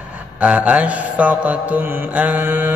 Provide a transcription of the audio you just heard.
أأشفقتم أن.